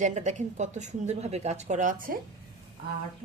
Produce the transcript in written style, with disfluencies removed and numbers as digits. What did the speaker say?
ডিজাইনটা দেখেন কত সুন্দরভাবে কাজ করা আছে। আর।